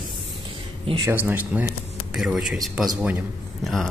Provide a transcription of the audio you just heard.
И сейчас, значит, мы в первую очередь позвоним.